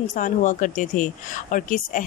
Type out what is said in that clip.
इंसान हुआ करते थे और किस।